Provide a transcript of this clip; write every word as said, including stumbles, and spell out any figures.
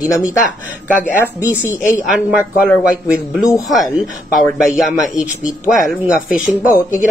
Dinamita kag F B C A unmarked color white with blue hull powered by Yamaha H P twelve nga fishing boat nga.